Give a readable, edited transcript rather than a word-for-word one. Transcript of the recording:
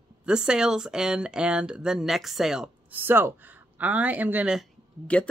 the sales end and the next sale. So I am going to get the